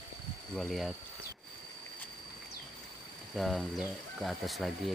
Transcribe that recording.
Coba lihat, kita lihat ke atas lagi ya.